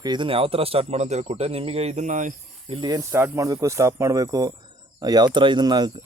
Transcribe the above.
ಇದನ್ನು ಯಾವ ಥರ ಸ್ಟಾರ್ಟ್ ಮಾಡೋ ಅಂತ ಹೇಳ್ಕೊಟ್ಟೆ ನಿಮಗೆ. ಇದನ್ನು ಇಲ್ಲಿ ಏನು ಸ್ಟಾರ್ಟ್ ಮಾಡಬೇಕು, ಸ್ಟಾಪ್ ಮಾಡಬೇಕು, ಯಾವ ಥರ ಇದನ್ನು.